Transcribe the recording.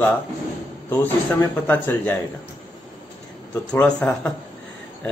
तो उसी समय पता चल जाएगा। तो थोड़ा सा।